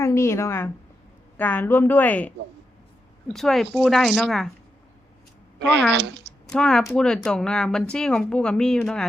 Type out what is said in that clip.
รั้งนี้เนาะค่ะ การร่วมด้วย ช่วยปู่ได้เนาะค่ะ โทรหาปู่โดยตรงเนาะค่ะบัญชีของปู่ก็มีอยู่เนาะค่ะ